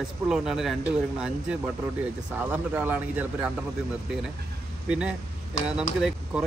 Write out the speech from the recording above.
വിശപ്പുള്ളതുകൊണ്ടാണ് രണ്ടുപേരും കൂടെ 5 ബട്ടർ റൊട്ടി കഴിച്ചത്. സാധാരണ ഒരാളാണെങ്കിൽ ചിലപ്പോൾ രണ്ടെണ്ണത്തിൽ നിർത്തിയേനെ. പിന്നെ നമുക്കിത് കുറേ.